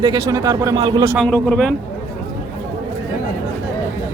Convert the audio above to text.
দেখে শুনে তারপরে মালগুলো সংগ্রহ করবেন।